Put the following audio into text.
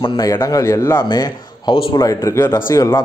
பண்ண இடங்கள் எல்லாமே ஹவுஸ்ஃபுல் ஆகிட்டு இருக்கு. ரசிகர்கள்லாம்.